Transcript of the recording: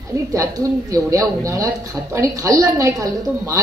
आणि त्यातून एवढ्या उन्हाळ्यात खात आणि खाल्लं नाही खाल्लं तो.